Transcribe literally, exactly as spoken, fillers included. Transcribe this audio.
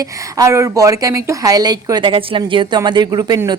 আর ওর বরকে আমি একটু হাইলাইট করে দেখাচ্ছিলাম, যেহেতু আমাদের গ্রুপের।